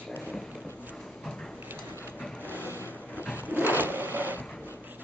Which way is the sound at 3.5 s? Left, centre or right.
Right.